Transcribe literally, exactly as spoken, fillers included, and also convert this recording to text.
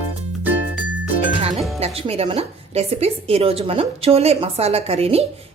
Channel Lakshmi Ramana recipes. ఈరోజు మనం చోలే మసాలా కర్రీని.